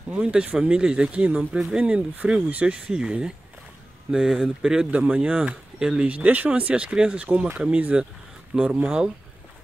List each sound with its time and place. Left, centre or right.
0.2 s speech: right
4.9 s speech: right
6.0 s speech: right
6.7 s speech: right